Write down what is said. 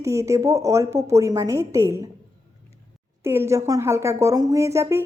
দিয়ে দেব অল্প পরিমাণে তেল। তেল যখন হালকা গরম হয়ে যাবে,